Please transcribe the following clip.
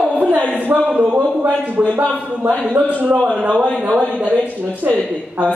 Obuvunaanyizibwa buno obw'okuba nti bwe mba nfuluma nina otunula wano nawali nawali ndabe nti kino kiteredde.